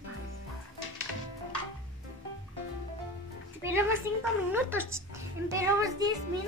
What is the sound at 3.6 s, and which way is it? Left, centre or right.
A woman's voice, centre.